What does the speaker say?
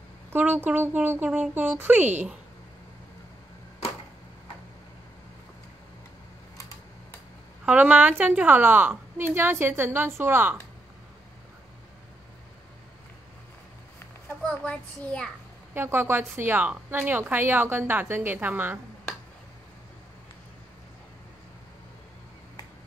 咕噜咕噜咕噜咕噜咕噜，呸！好了吗？这样就好了。你已经要写诊断书了。要乖乖吃药。要乖乖吃药。那你有开药跟打针给他吗？